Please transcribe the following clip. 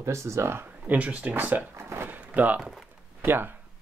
This is a interesting set.